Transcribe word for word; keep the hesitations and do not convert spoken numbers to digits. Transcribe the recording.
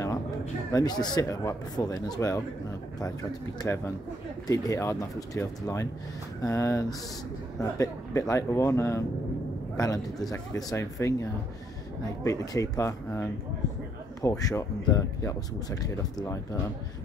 Up. They missed a sitter right before then as well. Uh, player tried to be clever and didn't hit hard enough, it was clear off the line. And a bit, bit later on, um, Balham did exactly the same thing. Uh, they beat the keeper, um, poor shot, and uh, that was also cleared off the line. But um,